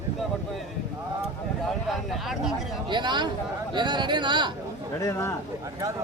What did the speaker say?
ఏనా ఏనా రెడీనా? రెడీనా?